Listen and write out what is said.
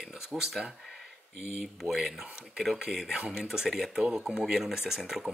Nos gusta. Y bueno, creo que de momento sería todo. ¿Cómo vieron este centro?